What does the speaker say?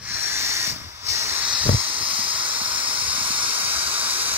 (no speech)